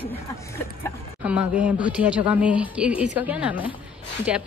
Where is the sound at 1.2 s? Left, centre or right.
Centre.